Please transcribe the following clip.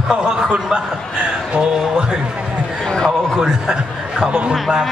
ขอบคุณมาก โอ้ย ขอบคุณ ขอบพระคุณมาก